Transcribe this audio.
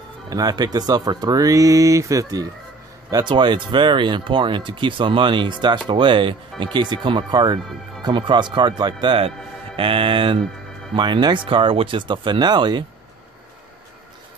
And I picked this up for $3.50. That's why it's very important to keep some money stashed away in case you come across cards like that. And my next card, which is the finale,